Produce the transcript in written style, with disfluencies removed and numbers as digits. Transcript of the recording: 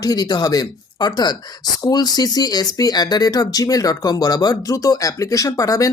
দিতে হবে। অর্থাৎ schoolccsp@gmail.com বরাবর দ্রুত অ্যাপ্লিকেশন পাঠাবেন।